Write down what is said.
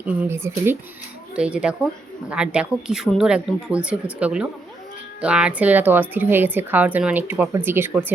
ভেজে ফেলি। তো এই যে দেখো, আর দেখো কি সুন্দর একদম ফুলছে ফুচকাগুলো। তো আর ছেলেরা তো অস্থির হয়ে গেছে খাওয়ার জন্য, মানে একটু পরপর জিজ্ঞেস করছে।